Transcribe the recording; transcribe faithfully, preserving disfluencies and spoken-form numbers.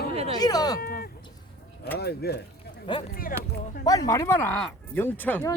이름. 아, 왜? 어? 빨리 말해봐라. 영천.